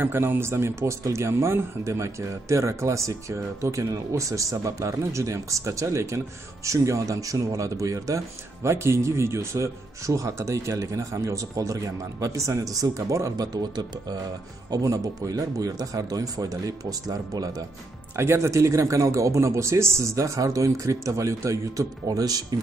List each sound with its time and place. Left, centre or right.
0.0 s speech: right
13.6 s speech: right
14.7 s speech: right
18.1 s speech: right